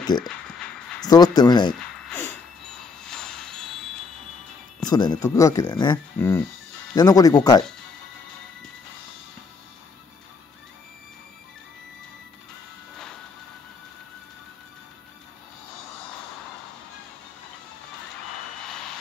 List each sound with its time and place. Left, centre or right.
0.0 s speech: centre
3.0 s a sound: centre
4.8 s speech: centre